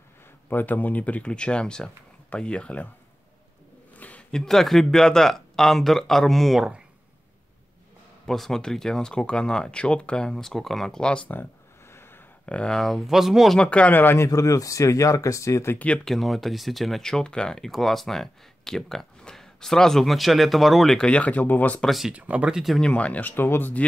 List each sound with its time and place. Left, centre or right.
0.5 s speech: left
3.9 s speech: centre
8.3 s speech: centre
11.2 s a sound: left
12.4 s speech: centre
13.6 s speech: centre
14.2 s speech: left
15.8 s speech: centre
21.1 s speech: centre
21.8 s speech: centre
22.1 s speech: centre
22.8 s speech: centre